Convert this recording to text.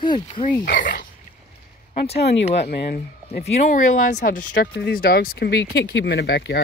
Good grief. I'm telling you what, man. If you don't realize how destructive these dogs can be, you can't keep them in a backyard.